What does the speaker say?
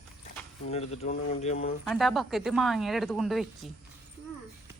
ഇങ്ങനെ എടുത്തിട്ട് കൊണ്ട് അങ്ങനെ നമ്മൾ എന്നിട്ട് ആ ബക്കറ്റ് മാങ്ങയുടെ അടുത്ത് കൊണ്ട് വെക്കി.